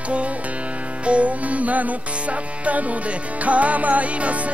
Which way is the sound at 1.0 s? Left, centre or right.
Right.